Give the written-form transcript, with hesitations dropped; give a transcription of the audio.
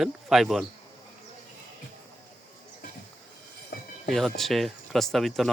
51। এ হচ্ছে প্রস্তাবিত।